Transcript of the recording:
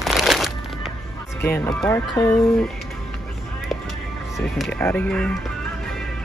Scan the barcode so we can get out of here.